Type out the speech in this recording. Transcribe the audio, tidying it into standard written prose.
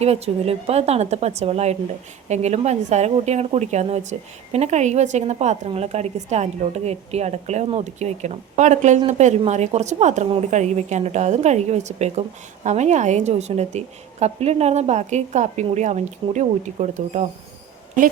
വെച്ചു. ഇപ്പോൾ അത് തണുത്ത പച്ചവെള്ളമായിട്ടുണ്ട്. എങ്കിലും പഞ്ചസാര കൂട്ടി അങ്ങോട്ട് കുടിക്കാമെന്ന് വെച്ച്. പിന്നെ കഴുകി വെച്ചേക്കുന്ന പാത്രങ്ങളൊക്കെ അടുക്കി സ്റ്റാൻഡിലോട്ട് കയറ്റി അടുക്കള ഒന്ന് ഒതുക്കി വെക്കണം. അപ്പോൾ അടുക്കളയിൽ നിന്ന് പെരുമാറിയ കുറച്ച് പാത്രങ്ങളും കൂടി കഴുകി വെക്കാൻ കേട്ടോ. അതും കഴുകി വെച്ചപ്പോഴേക്കും അവൻ യായം ചോദിച്ചുകൊണ്ടെത്തി. കപ്പിലുണ്ടായിരുന്ന ബാക്കി കാപ്പിയും കൂടി അവനിക്കും കൂടി ഊറ്റി കൊടുത്തു കേട്ടോ.